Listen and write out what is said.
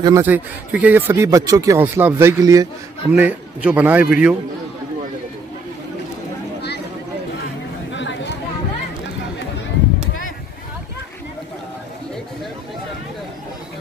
करना चाहिए, क्योंकि ये सभी बच्चों की हौसला अफजाई के लिए हमने जो बनाए वीडियो।